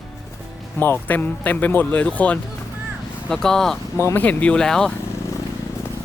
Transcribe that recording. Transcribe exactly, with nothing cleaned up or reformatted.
หมอกเต็มเต็มไปหมดเลยทุกคน แล้วก็มองไม่เห็นวิวแล้ว